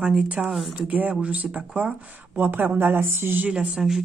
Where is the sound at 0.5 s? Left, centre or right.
Centre.